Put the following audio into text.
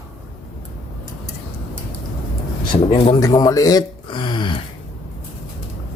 Sa loob yung gunting kong maliit.